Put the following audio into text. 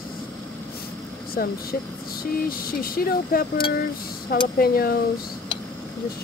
Some shishito peppers, jalapenos. Just